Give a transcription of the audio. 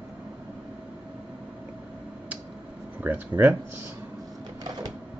Congrats, congrats.